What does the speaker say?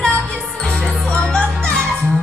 Prawie słyszę słowa te.